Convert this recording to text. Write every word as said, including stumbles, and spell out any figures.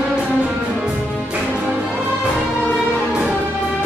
(no speech)